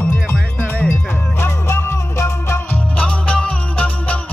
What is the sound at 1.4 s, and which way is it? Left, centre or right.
Music, left.